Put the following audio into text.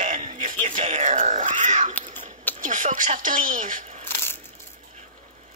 If you dare. You folks have to leave.